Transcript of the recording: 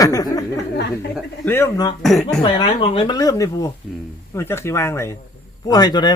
ลืมเนาะมันไปหลายหมองเลยมันลืมนี่ปู่ อืม มันจักสิวางไหนปู่ให้ตัวใด